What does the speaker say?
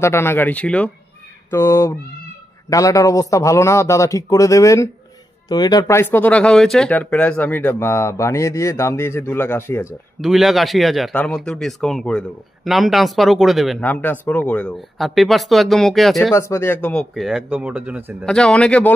টানা গাড়ি ছিল, তো ডালাটার অবস্থা ভালো না, দাদা ঠিক করে দেবেন। তো এটার প্রাইস কত রাখা হয়েছে? এটার প্রাইস আমি বানিয়ে দিয়ে দাম দিয়েছি 2,80,000। 2,80,000। তার মধ্যেও ডিসকাউন্ট করে দেবো। নাম ট্রান্সফারও করে দেবেন? নাম ট্রান্সফারও করে দেবো। আর পেপারস তো একদম ওকে আছে? পেপারস পাতি একদম ওকে, একদম ওটার জন্য চিন্তা। আচ্ছা, অনেকে।